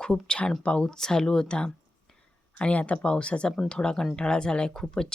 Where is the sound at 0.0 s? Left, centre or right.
Centre.